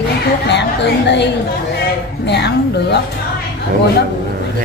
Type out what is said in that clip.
Uống thuốc mẹ ăn cơm đi, mẹ ăn không được. Rồi nó.